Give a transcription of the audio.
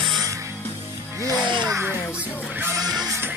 Yeah, I see.